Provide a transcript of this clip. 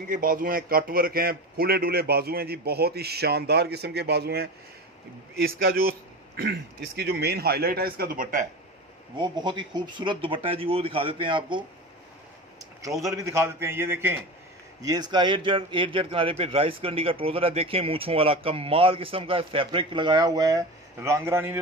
के बाजू हैं, कटवर्क हैं, खुले डुले बाजू हैं जी, बहुत ही शानदार किस्म के बाजू हैं। इसकी जो मेन हाईलाइट है इसका दुपट्टा है, वो बहुत ही खूबसूरत दुपट्टा है जी, वो दिखा देते हैं आपको। ट्राउज़र भी दिखा देते हैं। ये देखें, ये इसका 8 जेड किनारे पे राइस करंडी का ट्राउज़र है। देखें मूछों वाला कमाल किस्म का फैब्रिक लगाया हुआ है, रंग रानी ने।